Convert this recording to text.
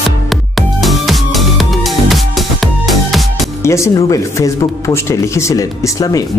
Yasin Rubel Facebook পোস্টে লিখেছিলেন, ইসলামে